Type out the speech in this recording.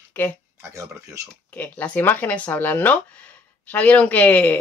¿Qué? Ha quedado precioso. ¿Qué? Las imágenes hablan, ¿no? Ya vieron que